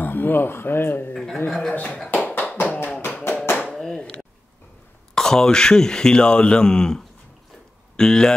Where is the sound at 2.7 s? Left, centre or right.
Left.